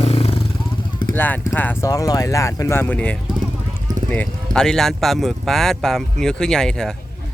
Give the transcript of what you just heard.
ร้านค้า200ล้านเพิ่นว่ามื้อนี้ นี่อันนี้ร้านปลาหมึกปลาดปลาเนื้อคือใหญ่เถอะ